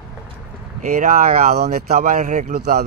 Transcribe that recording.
Era donde estaba el reclutador.